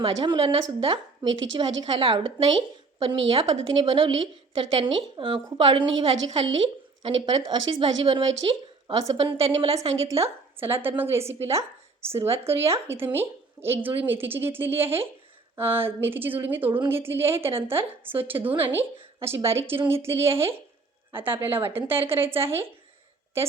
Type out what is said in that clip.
माझ्या मुलांनासुद्धा मेथीची भाजी खायला आवडत नाही, पण मी या पद्धतीने बनवली तर त्यांनी खूप आवडीने ही भाजी खाल्ली आणि परत अशीच भाजी बनवायची असं पण त्यांनी मला सांगितलं. चला तर मग रेसिपीला सुरुवात करूया. इथं मी एक जुळी मेथीची घेतलेली आहे. मेथीची जुळी मी तोडून घेतलेली आहे. त्यानंतर स्वच्छ धुवून आणि अशी बारीक चिरून घेतलेली आहे. आता आपल्याला वाटण तयार करायचं आहे.